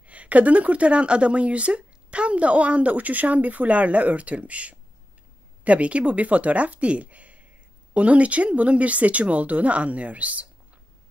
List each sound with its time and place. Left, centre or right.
0.0 s a woman's voice: right